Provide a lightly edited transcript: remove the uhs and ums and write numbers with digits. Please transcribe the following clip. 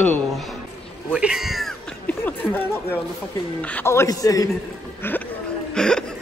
Oh. Wait. The man up there on the fucking Oh, I see.